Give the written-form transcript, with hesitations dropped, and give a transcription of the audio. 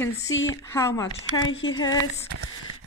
You can see how much hair he has.